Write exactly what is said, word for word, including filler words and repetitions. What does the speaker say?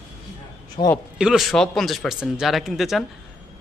সব এগুলো সব পঞ্চাশ পার্সেন্ট। যারা কিনতে চান।